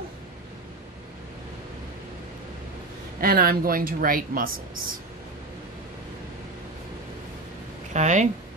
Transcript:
And I'm going to write muscles. Okay.